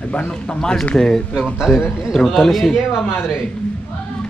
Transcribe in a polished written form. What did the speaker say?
Ahí van los tamales. Preguntarle, a ver si Preguntarle si. Lleva, madre.